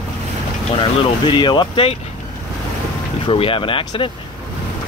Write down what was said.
On our little video update before we have an accident.